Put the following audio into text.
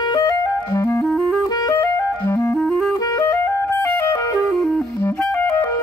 (no speech)